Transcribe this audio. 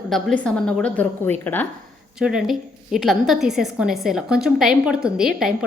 డబ్బులు ఇస్తామన్నా కూడా దొరకవు ఇక్కడ. చూడండి, ఇట్లంతా తీసేసుకొనేసేలా కొంచెం టైం పడుతుంది. టైం.